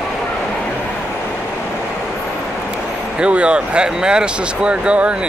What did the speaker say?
Here we are at Madison Square Garden.